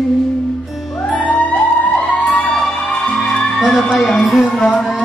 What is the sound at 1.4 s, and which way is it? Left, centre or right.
Music, left.